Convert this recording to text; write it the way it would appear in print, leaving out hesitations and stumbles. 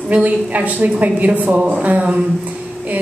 Really, actually quite beautiful.